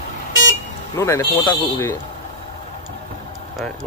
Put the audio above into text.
Nút này nó không có tác dụng gì. Đấy.